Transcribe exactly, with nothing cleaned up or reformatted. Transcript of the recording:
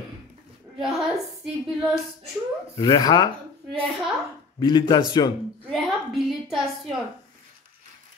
Rehabilitasyon. Reha Reha bilitasyon. Rehabilitasyon.